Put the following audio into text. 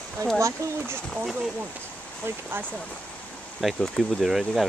Like, why couldn't we just all go at once? Like I said. Like those people did, right? They got.